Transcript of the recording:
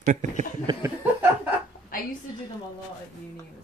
I used to do them a lot at uni. It was